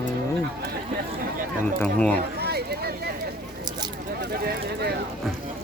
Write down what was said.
ย ไม่ต้องห่วง.